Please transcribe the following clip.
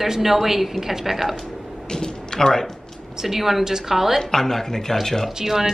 There's no way you can catch back up. All right. So do you want to just call it? I'm not going to catch up. Do you want to